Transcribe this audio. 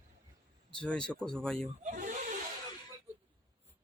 જોઈ શકો છો ભાઈઓ.